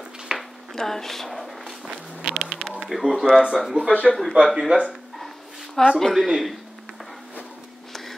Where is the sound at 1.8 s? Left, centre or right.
Centre.